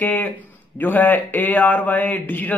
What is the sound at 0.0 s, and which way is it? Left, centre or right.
A man's voice, left.